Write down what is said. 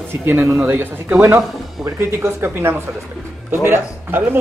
Si tienen uno de ellos. Así que bueno, Ubercríticos, ¿qué opinamos al respecto? Pues mira, hablemos.